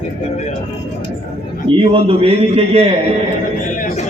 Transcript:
ಈ ಒಂದು ವೇದಿಕೆಗೆ.